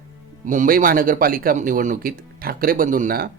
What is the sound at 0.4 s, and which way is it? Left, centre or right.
Speech, right.